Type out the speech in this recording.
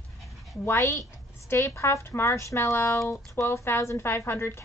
White Stay Puft Marshmallow, 12,500